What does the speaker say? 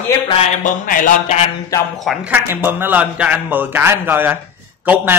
Dép ra em bưng cái này lên cho anh, trong khoảnh khắc em bưng nó lên cho anh 10 cái anh coi coi. Cục này.